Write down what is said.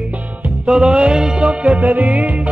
Todo eso que te di.